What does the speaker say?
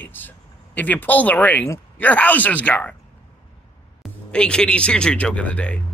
If you pull the ring, your house is gone. Hey, kiddies, here's your joke of the day.